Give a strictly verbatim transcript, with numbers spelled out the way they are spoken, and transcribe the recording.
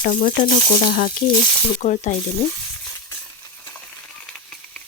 ಟೊಮೆಟೊನ ಕೂಡ ಹಾಕಿ ಹುರ್ಕೊಳ್ತಾ ಇದ್ದೀನಿ.